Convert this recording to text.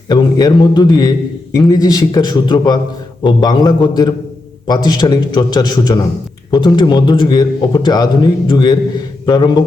এবং এর মধ্য দিয়ে ইংরেজি শিক্ষার সূত্রপাত ও বাংলা গদ্যের প্রাতিষ্ঠানিক চর্চার সূচনা। প্রথমটি মধ্যযুগের, অপরটি আধুনিক যুগের প্রারম্ভ।